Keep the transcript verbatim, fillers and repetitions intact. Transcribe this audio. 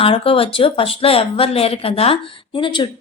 ఆడుకోవచ్చు. ఫస్ట్లో ఎవ్వరు లేరు కదా. నేను చుట్టూ.